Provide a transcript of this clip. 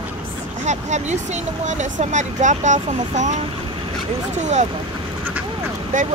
Have you seen the one that somebody dropped off from a farm? It was two of them. They were.